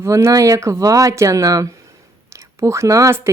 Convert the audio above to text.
Вона як ватяна, пухнастий.